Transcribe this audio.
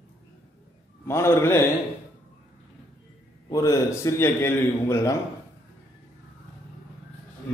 மாணவர்களே, ஒரு சிறிய கேள்வி உங்களிடம்.